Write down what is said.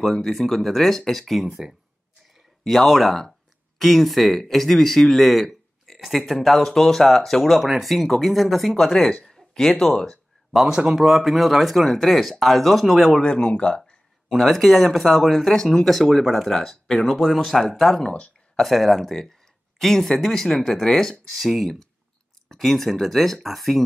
45 entre 3 es 15. Y ahora, 15 es divisible. Estáis tentados todos seguro a poner 5. 15 entre 5 a 3. Quietos. Vamos a comprobar primero otra vez con el 3. Al 2 no voy a volver nunca. Una vez que ya haya empezado con el 3, nunca se vuelve para atrás. Pero no podemos saltarnos hacia adelante. 15 es divisible entre 3? Sí. 15 entre 3 a 5.